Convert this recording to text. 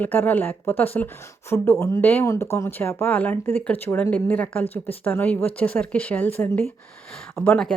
జీలకర్ర లేకపోతే అసలు ఫుడ్ వండే వండుకోము చేప. అలాంటిది ఇక్కడ చూడండి ఎన్ని రకాలు చూపిస్తానో. ఇవి వచ్చేసరికి షెల్స్ అండి. అబ్బా, నాకు.